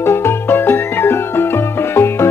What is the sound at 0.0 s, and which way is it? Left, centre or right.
Music, left.